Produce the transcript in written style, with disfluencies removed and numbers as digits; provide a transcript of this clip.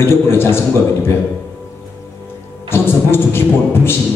Najua kuna chance Mungu amenipea. So I'm supposed to keep on pushing.